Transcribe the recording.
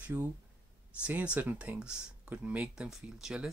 You say certain things could make them feel jealous.